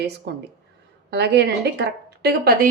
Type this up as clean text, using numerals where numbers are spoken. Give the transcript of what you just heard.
చేసుకోండి. అలాగేనండి కరెక్ట్గా 10.